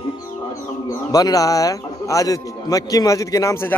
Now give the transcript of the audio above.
बन रहा है। आज मक्की मस्जिद के नाम से।